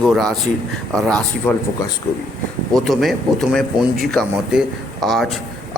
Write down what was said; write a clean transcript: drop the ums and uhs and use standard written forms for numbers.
রাশির রাশিফল প্রকাশ করি। প্রথমে পঞ্জিকা মতে আজ।